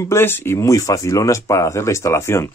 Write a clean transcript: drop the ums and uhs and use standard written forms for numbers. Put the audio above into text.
Simples y muy facilonas para hacer la instalación.